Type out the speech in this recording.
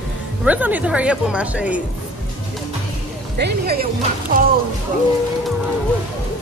Renzo needs to hurry up with my shades. They didn't hurry up with my clothes.